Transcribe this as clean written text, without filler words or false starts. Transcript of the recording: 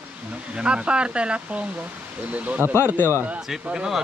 No, ya no. Aparte la pongo. Aparte va. Sí, porque no va.